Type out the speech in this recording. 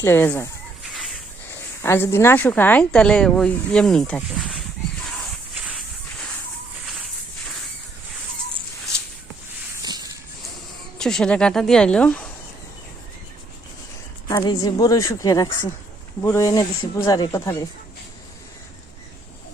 হয়ে যায়। আর যদি না শুকায় তাহলে ওই এমনি থাকে। চুষের কাটা দিয়ে আইলো। আর এই যে বড়ই শুকিয়ে রাখছি, বড়ই এনে দিছি পূজারে কথা রে।